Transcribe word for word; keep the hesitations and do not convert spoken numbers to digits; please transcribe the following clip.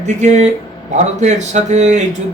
একদিকে ভারতের সাথে এই যুদ্ধ।